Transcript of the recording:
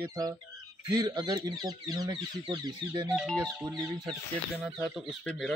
था। फिर अगर इनको इन्होंने किसी को डीसी देनी थी या school leaving certificate देना था तो उस पर मेरा।